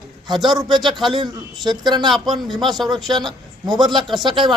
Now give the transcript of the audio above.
1000 रुपयाच्या खाली शेतकऱ्यांना आपण विमा संरक्षण मोबदला कसा काय?